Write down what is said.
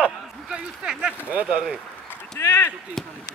Evet abi.